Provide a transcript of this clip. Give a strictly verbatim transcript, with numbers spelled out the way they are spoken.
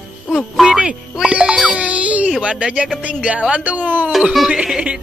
Uh, wih, wih, wadahnya ketinggalan tuh.